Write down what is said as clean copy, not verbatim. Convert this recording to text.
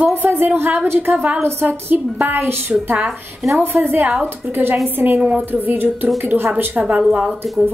Vou fazer um rabo de cavalo, só que baixo, tá? Eu não vou fazer alto, porque eu já ensinei num outro vídeo o truque do rabo de cavalo alto e com